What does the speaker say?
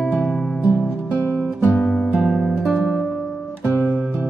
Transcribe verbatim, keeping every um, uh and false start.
(no speech)